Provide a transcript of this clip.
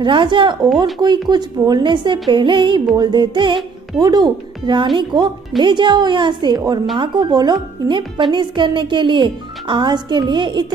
राजा और कोई कुछ बोलने से पहले ही बोल देते हैं, उडू रानी को ले जाओ यहाँ से और माँ को बोलो इन्हें पनिश करने के लिए। आज के लिए।